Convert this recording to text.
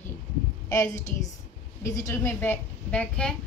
As it is digital में back है।